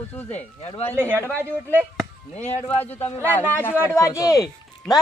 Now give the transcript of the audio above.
શું છે હેડવા? એટલે હેડવા જો એટલે નહીં હેડવા જો તમે. એટલે ના જો હેડવાજી. ના.